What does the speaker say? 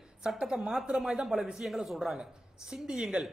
சட்டத்தை மாத்திரமாய் தான் பல விஷயங்களை சொல்றாங்க. சிந்தியுங்கள்.